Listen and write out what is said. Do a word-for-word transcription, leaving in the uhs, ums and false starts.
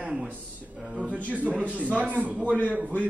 Тобто чисто в на рішення суду. процесуальному полі ви.